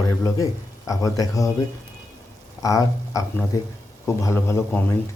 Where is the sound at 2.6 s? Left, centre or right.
Centre.